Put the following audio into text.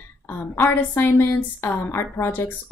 Art assignments, art projects,